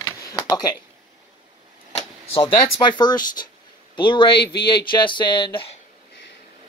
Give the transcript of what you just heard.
Okay. So that's my first Blu-ray VHS and